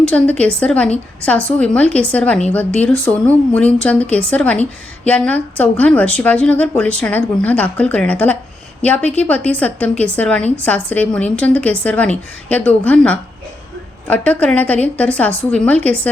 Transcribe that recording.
चंद केसरवानी, सासू विमल केसरवानी व दीर सोनू मुनीमचंद केसरवानी यांना चौघांवर शिवाजीनगर पोलीस ठाण्यात गुन्हा दाखल करण्यात आला. यापैकी पती सत्यम केसरवानी, सासरे मुनीमचंद केसरवानी या दोघांना अटक करण्यात आली, तर सासू विमल.